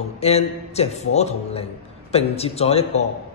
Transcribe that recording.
N，即係火同零並接咗一個。